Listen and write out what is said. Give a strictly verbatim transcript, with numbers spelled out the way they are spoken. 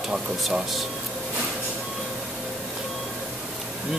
Taco sauce.